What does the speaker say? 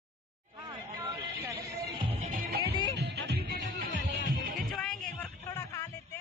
हाँ, ये दी खिंचवाएंगे, एक बार थोड़ा खा लेते हैं।